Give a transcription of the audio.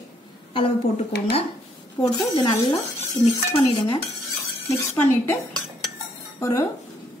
அளவு போட்டுக்கோங்க. போட்டு இது நல்லா மிக்ஸ் பண்ணிவிடுங்க. மிக்ஸ் பண்ணிவிட்டு ஒரு